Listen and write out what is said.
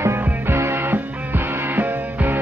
(no speech)